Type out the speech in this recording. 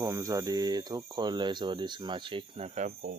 ผมสวัสดีทุกคนเลยสวัสดีสมาชิกนะครับผม